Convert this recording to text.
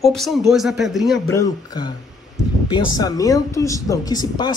Opção 2, a pedrinha branca. Pensamentos, não, que se passa.